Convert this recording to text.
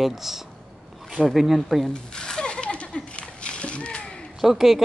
Heads. Gaganyan pa yan. It's okay.